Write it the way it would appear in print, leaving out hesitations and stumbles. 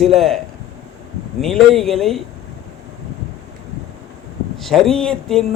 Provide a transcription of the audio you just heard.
சில நிலைகளை ஷரியத்.